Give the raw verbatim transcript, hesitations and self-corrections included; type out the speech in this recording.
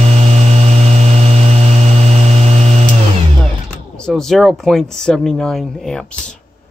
All right, so zero point seven nine amps.